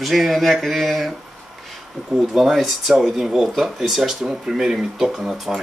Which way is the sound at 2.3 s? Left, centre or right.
Centre.